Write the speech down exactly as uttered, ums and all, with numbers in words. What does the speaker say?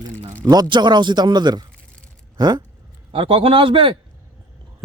লজ্জা করা উচিত আপনাদের। হ্যাঁ, আর কখন আসবে?